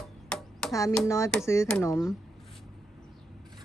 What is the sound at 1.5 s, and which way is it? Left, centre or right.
Speech, centre.